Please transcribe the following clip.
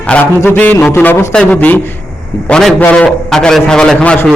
আর আপনি যদি নতুন অবস্থায় যদি অনেক বড় আকারে ছাগলের খামার শুরু